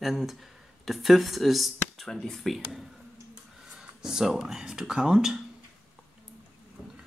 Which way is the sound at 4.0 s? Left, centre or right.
Centre.